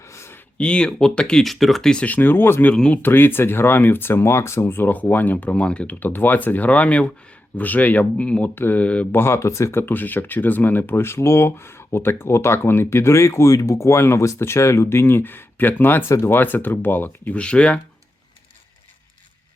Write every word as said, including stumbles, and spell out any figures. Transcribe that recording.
І от такий чотирьохтисячний розмір, ну, тридцять грамів це максимум з урахуванням приманки. Тобто двадцять грамів вже я, от, е, багато цих катушечок через мене пройшло. Отак, отак вони підрикують, буквально вистачає людині п'ятнадцять-двадцять рибалок. І вже.